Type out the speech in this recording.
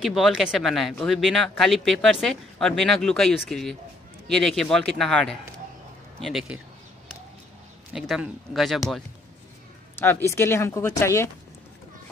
कि बॉल कैसे बनाए, वो भी बिना खाली पेपर से और बिना ग्लू का यूज़ किए। ये देखिए बॉल कितना हार्ड है, ये देखिए एकदम गजब बॉल। अब इसके लिए हमको कुछ चाहिए।